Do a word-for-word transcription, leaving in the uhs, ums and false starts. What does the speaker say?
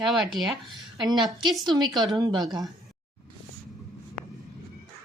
वाटल्या आणि नक्कीच तुम्ही करून बघा.